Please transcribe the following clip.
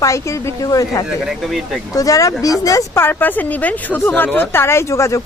পাইকারি বিক্রি করে থাকে। দেখেন, একদম ইনটেক। তো যারা বিজনেস পারপাসে নেবেন, শুধুমাত্র তারাই যোগাযোগ।